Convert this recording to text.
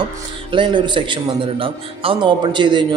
അല്ലെങ്കിൽ ഒരു സെക്ഷൻ വന്നിട്ടുണ്ടാകും. അതൊന്ന് ഓപ്പൺ ചെയ്ത് കഴിഞ്ഞാൽ.